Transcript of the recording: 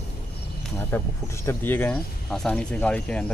यहाँ पे आपको फुट स्टेप दिए गए हैं, आसानी से गाड़ी के अंदर।